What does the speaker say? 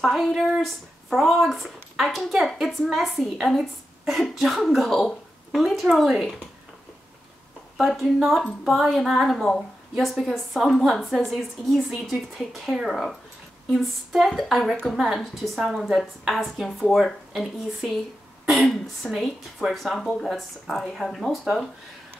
Spiders, frogs, I can get, it's messy and it's a jungle, literally. But do not buy an animal just because someone says it's easy to take care of. Instead, I recommend to someone that's asking for an easy snake, for example, that's I have most of.